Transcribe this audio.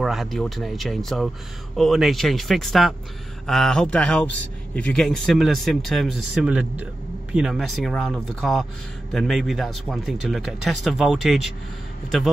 I had the alternator change. So alternator change fixed that. I hope that helps. If you're getting similar symptoms, similar, you know, messing around of the car, then maybe that's one thing to look at. Test the voltage. If the